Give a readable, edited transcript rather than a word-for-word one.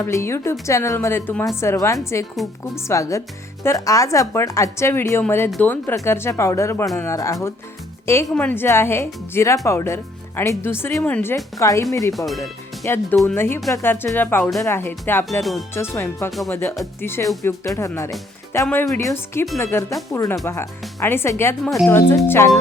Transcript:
आपले यूट्यूब चॅनलमध्ये तुम्हा सर्वांचे खूप खूप स्वागत. तर आज आपण आजच्या व्हिडिओमध्ये दोन प्रकारच्या पावडर बनवणार आहोत. एक म्हणजे आहे जिरा पावडर आणि दुसरी म्हणजे काळी मिरी पावडर. या दोनही प्रकारच्या ज्या पावडर आहेत त्या आपल्या रोजच्या स्वयंपाकामध्ये अतिशय उपयुक्त ठरणार आहे. त्यामुळे व्हिडिओ स्किप न करता पूर्ण पहा आणि सगळ्यात महत्त्वाचं, चॅनल.